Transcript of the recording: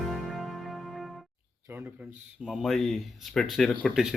చూడండి ఫ్రెండ్స్, మా అమ్మాయి స్పెట్స్ కొట్టేసింది.